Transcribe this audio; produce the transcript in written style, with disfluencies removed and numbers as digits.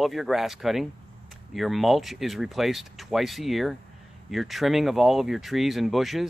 Of your grass cutting, your mulch is replaced twice a year, your trimming of all of your trees and bushes.